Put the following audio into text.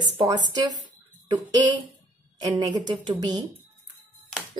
Positive to A and negative to B.